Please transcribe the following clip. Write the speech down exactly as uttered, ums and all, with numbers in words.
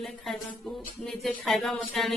ଖାଇବାକୁ ନିଜେ ଖାଇବା ମତେ ଆଣି।